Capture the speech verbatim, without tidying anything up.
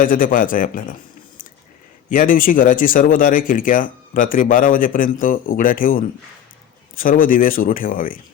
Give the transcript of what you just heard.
ते पाहायचं आहे आपल्याला. या दिवशी घराची सर्व दारे, खिडक्या रात्री बारा वाजेपर्यंत उघड्या ठेवून सर्व दिवे सुरू ठेवावे.